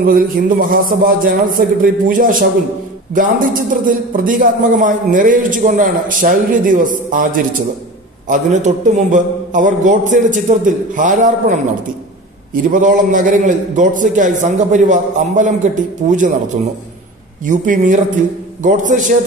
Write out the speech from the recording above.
Hindu Mahasabha general secretary Pooja Shagun Gandhi ചിത്രത്തിൽ പ്രതീകാത്മകമായി നിറയൊഴിച്ചുകൊണ്ടാണ് ശൗര്യ ദിവസ് ആചരിച്ചത്. അതിന് തൊട്ടു മുമ്പ് അവർ ഗോഡ്സെയുടെ ചിത്രത്തിൽ ഹാരാർപ്പണം നടത്തി. 20ഓളം നഗരങ്ങളിൽ ഗോഡ്സെയ്ക്കായി സംഘപരിവാർ അമ്പലം കെട്ടി പൂജ നടത്തുന്നു. UP മീററ്റിൽ ഗോഡ്സെ ക്ഷേത്ര.